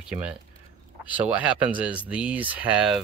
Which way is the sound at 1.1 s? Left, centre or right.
Centre.